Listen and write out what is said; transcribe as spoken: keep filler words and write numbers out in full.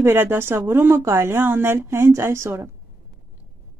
Վերադասավորումը կարելի է անել հենց այս օրը։